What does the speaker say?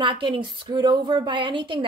Not getting screwed over by anything.